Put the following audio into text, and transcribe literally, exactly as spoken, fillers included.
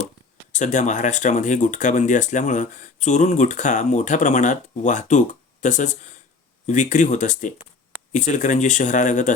सध्या महाराष्ट्रामध्ये गुटखाबंदी असल्यामुळं चोरून गुटखा मोठ्या प्रमाणात वाहतूक तसंच विक्री होत असते. इचलकरंजी शहरालगत.